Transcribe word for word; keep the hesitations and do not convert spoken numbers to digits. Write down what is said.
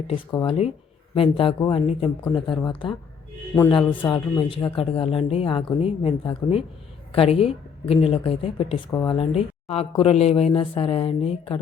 పెట్టేసుకోవాలి. మెంతాకు అన్నీ తెంపుకున్న తర్వాత మూడు నాలుగు సార్లు మంచిగా కడగాలండి. ఆకుని మెంతాకుని కడిగి గిన్నెలోకి అయితే పెట్టేసుకోవాలండి. ఆకుకూరలు ఏవైనా సరే అండి.